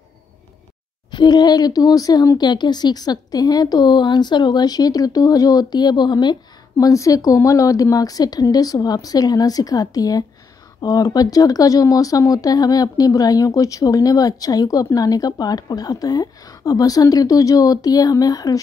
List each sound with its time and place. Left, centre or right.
1.1 s speech: left
6.8 s speech: left